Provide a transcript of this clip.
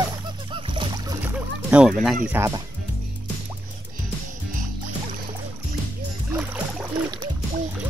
ให้หมดไปนั่งชิงช้าไป